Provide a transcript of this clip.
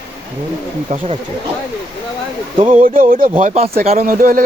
কি কাছাকাছি। তবে ওইটা ভয় পাচ্ছে, কারণ ওইটা হলে।